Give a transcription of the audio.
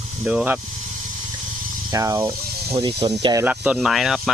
ดูครับ ชาวผู้ที่สนใจรักต้นไม้นะครับมา